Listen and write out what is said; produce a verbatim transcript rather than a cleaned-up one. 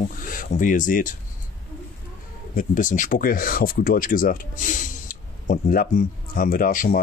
Und wie ihr seht, mit ein bisschen Spucke, auf gut Deutsch gesagt, und einem Lappen haben wir da schon mal.